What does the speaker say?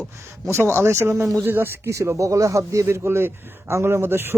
মুসা আলাইহিস সালামের মুজিজা কি ছিল? বগলে হাত দিয়ে বের করলে আঙ্গুলের মধ্যে।